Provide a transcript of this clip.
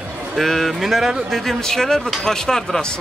Mineral dediğimiz şeyler de taşlardır aslında.